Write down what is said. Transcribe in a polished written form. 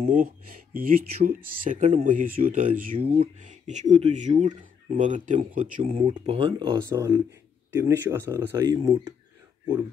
موہ، یہِ چھُ سیکنڈ مٔہِس یوٗتاہ زیوٗٹھ، یہِ چھُ یوٗتاہ زیوٗٹھ، مگر تَمہِ کھۄتہٕ چھُ موٚٹ پَہَن آسان، تَمہِ نِش چھُ آسان رژھا یہِ موٚٹ۔ اور۔